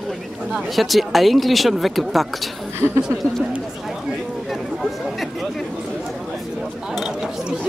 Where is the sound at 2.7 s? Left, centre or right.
Right.